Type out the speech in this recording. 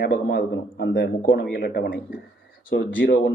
ஞாபகமாக இருக்கணும் அந்த முக்கோணவியல் அட்டவணை. ஸோ 0 1.